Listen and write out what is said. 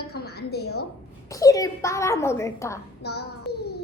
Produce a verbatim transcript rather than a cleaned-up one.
생각하면 안 돼요. 피를 빨아먹을까? 나.